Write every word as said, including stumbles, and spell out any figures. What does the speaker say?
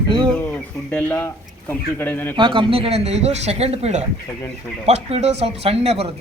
ಇದು ಫುಡ್ ಎಲ್ಲ ಕಂಪ್ನಿ ಕಡೆಯಿಂದನೇ? ಆ ಕಂಪ್ನಿ ಕಡೆಯಿಂದ. ಇದು second feed. Second feed. First feed ಸ್ವಲ್ಪ ಸಣ್ಣ ಬರುತ್ತೆ.